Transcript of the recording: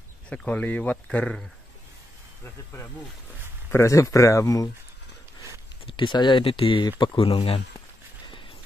Sego liwet ger. Beras Bramu. Berasnya Bramu. Jadi saya ini di pegunungan.